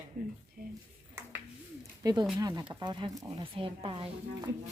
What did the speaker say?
แพง ไปเบิ่งห่านนะกระเป๋าทางออกละแสนปลาย